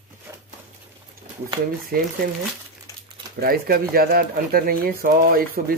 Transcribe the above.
उसमें भी same same है, प्राइस का भी ज़्यादा अंतर नहीं है, 100-120।